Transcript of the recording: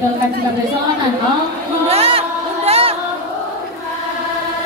Kita bersolawatan. Bunda, Bunda.